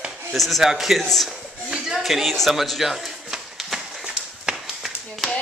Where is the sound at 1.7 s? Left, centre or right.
Centre.